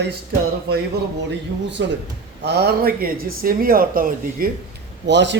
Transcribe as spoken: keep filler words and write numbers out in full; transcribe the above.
Five star fibre board used ആറര K G semi automatic washing.